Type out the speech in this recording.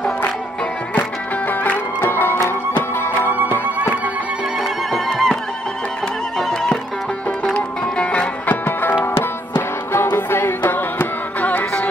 Sevdana karşı.